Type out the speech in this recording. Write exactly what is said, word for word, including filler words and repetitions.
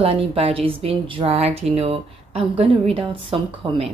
Tolanibaj is being dragged, you know. I'm going to read out some comments.